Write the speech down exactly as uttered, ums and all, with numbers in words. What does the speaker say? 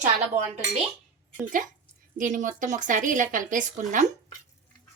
చాలా బాగుంటుంది. ఇంకా దీన్ని మొత్తం ఒకసారి ఇలా కలిపేసుకుందాం.